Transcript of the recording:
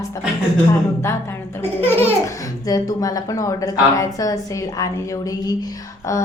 नाश्ता पण खूप छान होता. त्यानंतर मोमोज, जर तुम्हाला पण ऑर्डर करायचं असेल आणि जेवढेही.